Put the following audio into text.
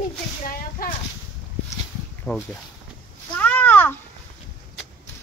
नीचे गिराया था। हो गया।